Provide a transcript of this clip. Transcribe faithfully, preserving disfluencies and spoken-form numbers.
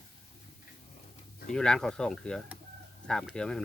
อยู่ร้านเขาส่องเถือสามเถือไม่